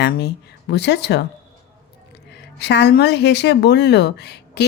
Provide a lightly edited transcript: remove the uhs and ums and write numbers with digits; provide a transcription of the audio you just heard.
আমি, বুঝেছ? শালমল হেসে বলল, কে